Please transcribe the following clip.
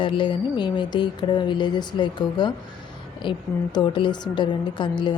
కానీ మేమైతే ఇక్కడ విలేజెస్లో ఎక్కువగా తోటలు వేస్తుంటారు అండి, కందులు.